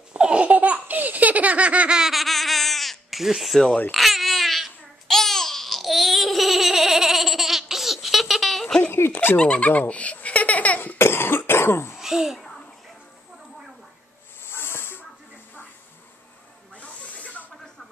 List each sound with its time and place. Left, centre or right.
0.1 s laughter: right
2.0 s a sound: centre
3.9 s babbling: centre
8.9 s fowl: left
9.4 s speech: left
10.2 s baby laughter: left
11.0 s cough: left
11.9 s babbling: centre
12.4 s a sound: centre
14.4 s snake: left
16.7 s snake: left